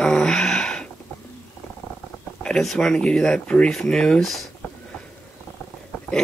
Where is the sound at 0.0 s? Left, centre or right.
Centre.